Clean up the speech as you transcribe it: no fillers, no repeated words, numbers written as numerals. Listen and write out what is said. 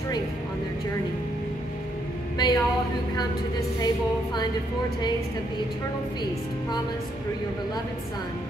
Strength on their journey. May all who come to this table find a foretaste of the eternal feast promised through your beloved Son,